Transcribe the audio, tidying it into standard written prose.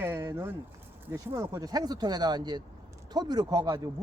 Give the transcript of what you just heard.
는 이제 심어놓고 이제 생수통에다가 이제 토비로 거가지고.